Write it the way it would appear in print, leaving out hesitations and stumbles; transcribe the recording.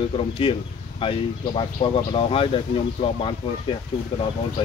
ក្រុមជាងហើយក៏បានស្គាល់គាត់ម្ដងហើយដែលខ្ញុំធ្លាប់បានធ្វើផ្ទះជូនទៅដល់បងស្រី។